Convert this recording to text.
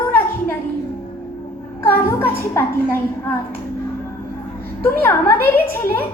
রাখি না ঋণ, কারো কাছে পাতি নাই হাত। তুমি আমাদেরই ছেলে।